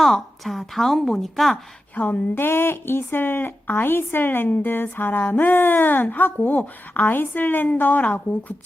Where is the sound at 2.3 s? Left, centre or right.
Left.